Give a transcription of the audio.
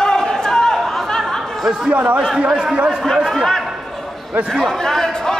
Respire, Anna, respire, respire, respire, respire. Respire.